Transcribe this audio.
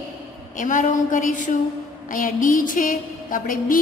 એમાં રોંગ કરીશું. અહીંયા ડી છે તો આપણે બી.